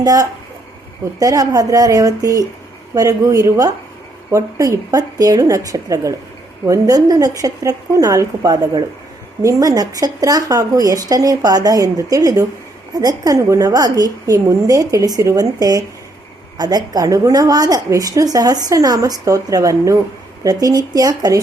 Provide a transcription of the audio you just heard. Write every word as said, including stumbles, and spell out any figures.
ಉತ್ತರ ಭಾದ್ರ ರೇವತಿವರೆಗೂ ಇರುವ ಒಟ್ಟು ಇಪ್ಪತ್ತೇಳು ನಕ್ಷತ್ರಗಳು. ಒಂದೊಂದು ನಕ್ಷತ್ರಕ್ಕೂ ನಾಲ್ಕು ಪಾದಗಳು. ನಿಮ್ಮ ನಕ್ಷತ್ರ ಹಾಗೂ ಎಷ್ಟನೇ ಪಾದ ಎಂದು ತಿಳಿದು ಅದಕ್ಕನುಗುಣವಾಗಿ ಈ ಮುಂದೆ ತಿಳಿಸಿರುವಂತೆ ಅದಕ್ಕನುಗುಣವಾದ ವಿಷ್ಣು ಸಹಸ್ರನಾಮ ಸ್ತೋತ್ರವನ್ನು ಪ್ರತಿನಿತ್ಯ ಕನಿಷ್ಠ.